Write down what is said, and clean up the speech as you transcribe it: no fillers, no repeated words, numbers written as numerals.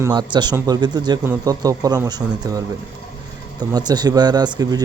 মাছ চাষ সম্পর্কিত যে কোনো তথ্য পরামর্শ নিতে পারবেন। তো মাছ চাষি ভাইয়েরা, আজকে ভিডিও।